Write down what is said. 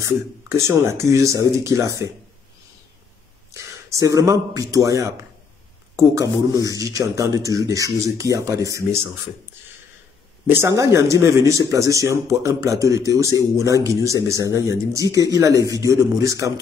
Feu. Que si on l'accuse, ça veut dire qu'il a fait. C'est vraiment pitoyable qu'au Cameroun aujourd'hui, tu entendes toujours des choses qui n'y a pas de fumée sans feu. Mais Sanga Nyamding est venu se placer sur un plateau de télé, c'est Ouonangini, c'est Messanga Nyamding, dit qu'il a les vidéos de Maurice Kamto.